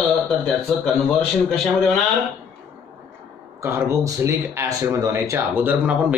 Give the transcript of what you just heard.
तर त्याचं कन्व्हर्शन कशामध्ये होणार? कार्बोक्सिलिक ॲसिडमध्ये होणार. याच्या अगोदर पण आपण.